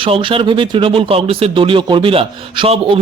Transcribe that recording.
সংসার ভেবে তৃণমূল কংগ্রেসের দলীয় কর্মীরা সব।